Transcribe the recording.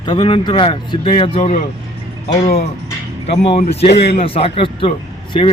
ತದನಂತರ ಸಿದ್ದಯ್ಯಜ್ಜವರು ಅವರು ತಮ್ಮ ಒಂದು ಸೇವೆಯನ್ನು ಸಾಕಷ್ಟು ಸೇವೆ.